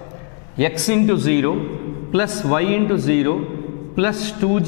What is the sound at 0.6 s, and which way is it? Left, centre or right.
A man's voice, centre.